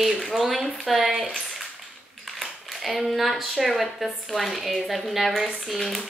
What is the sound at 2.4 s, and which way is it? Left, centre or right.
A woman's voice, centre.